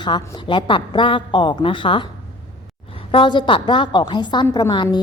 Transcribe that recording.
คะ และตัดรากออกนะคะ เราจะตัดรากออกให้สั้นประมาณนี้